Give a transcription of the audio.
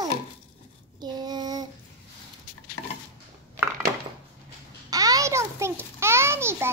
Yeah. I don't think anybody.